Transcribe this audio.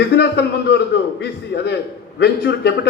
Business ಅಲ್ಲಿ ಮುಂದುವರೆದು VC, ಅದೇ ವೆಂಚೂರ್ ಕ್ಯಾಪಿಟಲ್.